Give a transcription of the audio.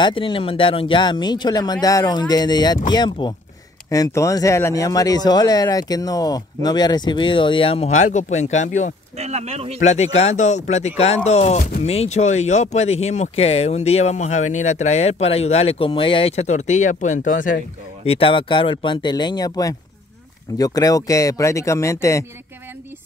Catherine le mandaron ya, a Micho le mandaron desde ya tiempo. Entonces a la niña Marisol era que no había recibido, digamos, algo, pues en cambio, platicando Mincho y yo, pues dijimos que un día vamos a venir a traer para ayudarle, como ella echa tortilla, pues entonces, y estaba caro el pan de leña, pues. Yo creo que prácticamente... Mire qué bendición.